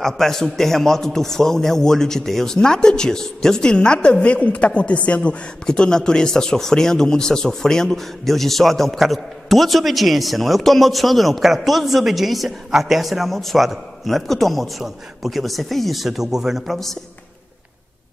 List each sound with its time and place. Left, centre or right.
0.0 s a man's voice: centre
16.7 s a man's voice: centre